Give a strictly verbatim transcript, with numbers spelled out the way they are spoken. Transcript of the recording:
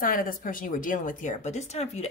Sign of this person you were dealing with here. But it's time for you to